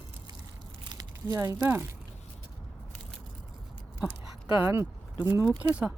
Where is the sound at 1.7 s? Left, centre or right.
Right.